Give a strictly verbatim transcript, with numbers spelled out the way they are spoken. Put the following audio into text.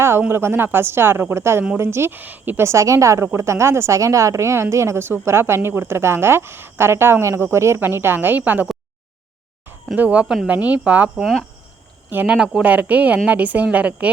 அவங்களுக்கு வந்து நான் ஃபஸ்ட்டு ஆர்டர் கொடுத்து அது முடிஞ்சு இப்போ செகண்ட் ஆர்டர் கொடுத்தேங்க. அந்த செகண்ட் ஆர்டரையும் வந்து எனக்கு சூப்பராக பண்ணி கொடுத்துருக்காங்க. கரெக்டாக அவங்க எனக்கு கொரியர் பண்ணிட்டாங்க. இப்போ அந்த வந்து ஓப்பன் பண்ணி பார்ப்போம், என்னென்ன கூட இருக்குது, என்ன டிசைனில் இருக்குது.